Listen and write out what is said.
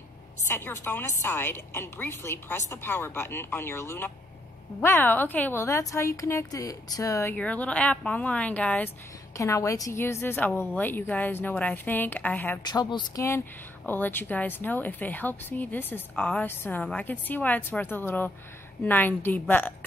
Set your phone aside and briefly press the power button on your Luna. Wow, okay, well that's how you connect it to your little app online, guys. Cannot wait to use this. I will let you guys know what I think. I have trouble skin. I will let you guys know if it helps me. This is awesome. I can see why it's worth a little 90 bucks.